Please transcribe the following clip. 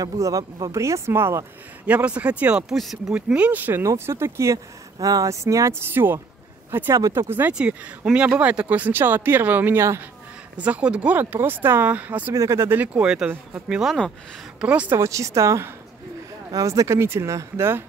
Было в обрез мало. Я просто хотела, пусть будет меньше, но все-таки снять все. Хотя бы так, знаете, у меня бывает такое, сначала первое у меня заход в город, просто, особенно когда далеко это от Милано, просто вот чисто ознакомительно, да.